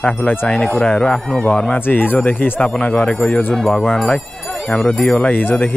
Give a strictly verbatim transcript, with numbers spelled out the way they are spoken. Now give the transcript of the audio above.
आफूलाई चाहिने कुराहरू आफ्नो घरमा चाहिँ हिजोदेखि स्थापना गरेको यो जुन भगवानलाई हाम्रो दियोलाई हिजोदेखि।